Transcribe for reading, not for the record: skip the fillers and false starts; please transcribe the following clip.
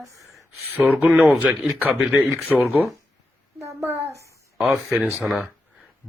Sorgun ne olacak ilk kabirde ilk sorgu? Namaz. Aferin sana.